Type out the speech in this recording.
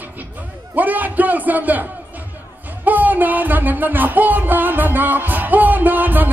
What do you girls them there? Oh na na na na na, oh na na na, oh na na.